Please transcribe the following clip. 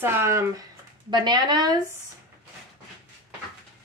Some bananas,